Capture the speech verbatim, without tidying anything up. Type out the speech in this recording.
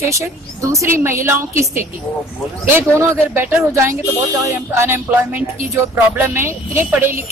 दूसरी महिलाओं की स्थिति, ये दोनों अगर बेटर हो जाएंगे तो बहुत अनएम्प्लॉयमेंट की जो प्रॉब्लम है, इतने पढ़े लिखे।